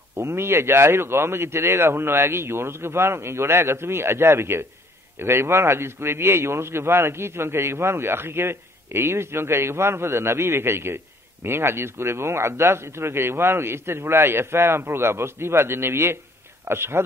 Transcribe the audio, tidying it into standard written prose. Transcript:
އުއްމިއްޔަ ޖާހިލު ޤައުމެއްގެ ތެރޭގައި ހުންނަވައިގެން ޔޫނުސްގެފާނު އެނގިވަޑައިގަތުމީ ޢަޖާއިބެކެވެ. އެކަލޭގެފާނު ޙަދީޘް ކުރެއްވިއޭ، ޔޫނުސްގެފާނަކީ ތިމަންކަލޭގެފާނުގެ އަޚެކެވެ. އެއީވެސް ތިމަންކަލޭގެފާނު ފަދަ ނަބީ ބޭކަލެކެވެ. މިހެން ޙަދީޘް ކުރެއްވުމުން ޢައްދާސް އިތުރު އެކަލޭގެފާނުގެ އިސްތަށިފުޅާއި އަތްފައިވާންޕުޅުގައި ބޮސްދީފާ ދެންނެވިއޭ، أشهد.